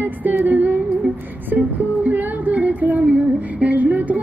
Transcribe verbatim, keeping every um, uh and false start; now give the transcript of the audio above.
Texte de nom, secours, l'heure de réclame, ai-je le droit?